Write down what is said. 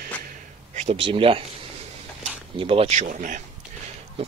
Чтобы земля не была черная. Ну,